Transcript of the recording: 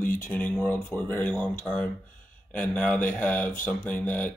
Tuning world for a very long time, and now they have something that